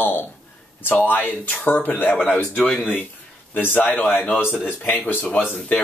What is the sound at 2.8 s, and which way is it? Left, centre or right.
Speech, left.